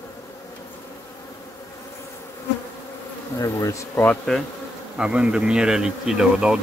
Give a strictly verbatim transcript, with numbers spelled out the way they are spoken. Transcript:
Le voi scoate, având miere lichidă, o dau.